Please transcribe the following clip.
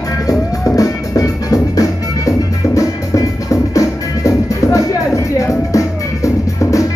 Запястье.